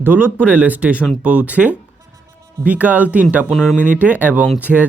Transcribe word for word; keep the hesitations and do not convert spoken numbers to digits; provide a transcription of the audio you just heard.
Daulatpur railway station পৌঁছে বিকাল তিনটা পনেরো মিনিটে এবং ছেড়ে।